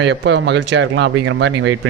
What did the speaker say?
எப்போ மகிழ்ச்சியாக இருக்கலாம் அப்படிங்கிற மாதிரி நீங்கள் வெயிட் பண்ணி.